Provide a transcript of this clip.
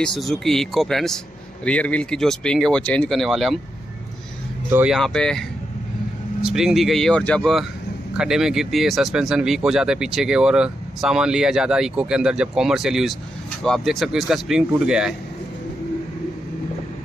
Suzuki Eeco friends, rear wheel की जो spring है वो चेंज करने वाले हम। तो यहाँ पे स्प्रिंग दी गई है और जब खड्डे में गिरती है सस्पेंशन वीक हो जाता है पीछे के और सामान लिया जाता है इको के अंदर जब कॉमर्शियल यूज़। तो आप देख सकते हो इसका स्प्रिंग टूट गया है।